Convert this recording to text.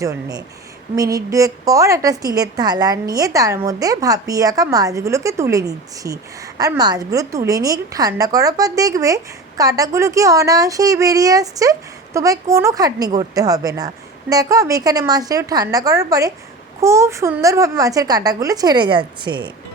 জন্যে। মিনিট দুয়েক পর একটা স্টিলের থালা নিয়ে তার মধ্যে ভাপিয়ে রাখা মাছগুলোকে তুলে নিচ্ছি। আর মাছগুলো তুলে নিয়ে একটু ঠান্ডা করার পর দেখবে কাঁটাগুলো কি অনায়াসেই বেরিয়ে আসছে, তোমায় কোনো খাটনি করতে হবে না। দেখো আমি এখানে মাছটা একটু ঠান্ডা করার পরে খুব সুন্দরভাবে মাছের কাঁটাগুলো ছেড়ে যাচ্ছে।